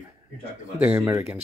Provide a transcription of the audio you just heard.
The American.